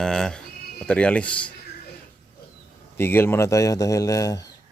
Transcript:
Materialis. Tigil muna tayo dahil